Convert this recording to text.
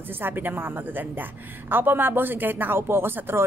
Sasabi ng mga magaganda. Ako po, mga bossing, kahit nakaupo ako sa trolley,